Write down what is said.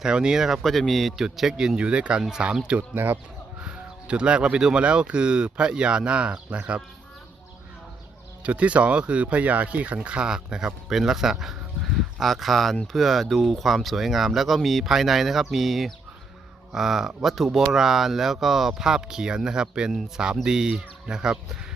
แถวนี้นะครับก็จะมีจุดเช็คอินอยู่ด้วยกัน 3 จุดนะครับ จุดแรกเราไปดูมาแล้วก็คือพญานาคนะครับ จุดที่ 2 ก็คือพญาขี้คันคากนะครับ เป็นลักษณะ อาคารเพื่อดูความสวยงาม แล้วก็มีภายในนะครับมี วัตถุโบราณแล้วก็ภาพเขียนนะครับเป็น 3D นะครับ